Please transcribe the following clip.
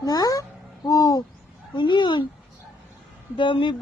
Na? Oh, ano yun? Dami.